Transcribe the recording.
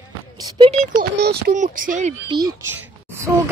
It's pretty close to Mughsail Beach. So